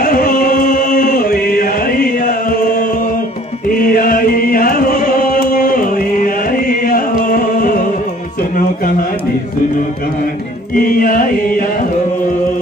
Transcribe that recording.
हो, इया इया हो, इया इया हो, इया इया हो। सुनो कहानी, सुनो कहानी, इया इया हो।